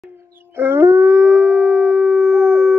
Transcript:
(no speech)